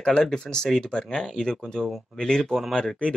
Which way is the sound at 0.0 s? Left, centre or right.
Centre.